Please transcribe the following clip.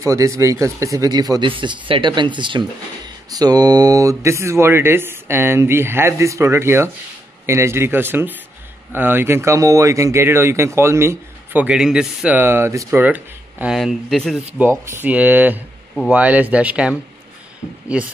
For this vehicle, specifically for this setup and system. So this is what it is, and we have this product here in HD Kustomz. You can come over, you can get it, or you can call me for getting this this product. And this is its box, yeah, wireless dash cam. Yes.